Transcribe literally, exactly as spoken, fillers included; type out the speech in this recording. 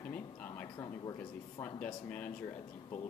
Um, I currently work as the front desk manager at the Boulder.